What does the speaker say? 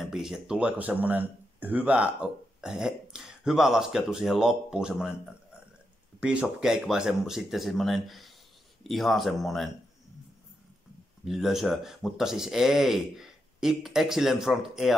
Biisi, että tuleeko semmonen hyvä laskeutu siihen loppuun, semmonen piece of cake vai sitten semmonen ihan semmonen lösö, mutta siis ei. Exile from.